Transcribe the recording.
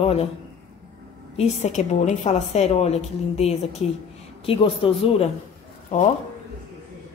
Olha. Isso é que é bolo, hein? Fala sério, olha que lindeza aqui. Que gostosura. Ó.